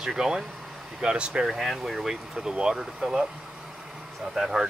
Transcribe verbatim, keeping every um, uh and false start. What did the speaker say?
You're going, you got a spare hand while you're waiting for the water to fill up. It's not that hard.